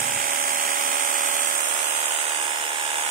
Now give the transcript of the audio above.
(no speech)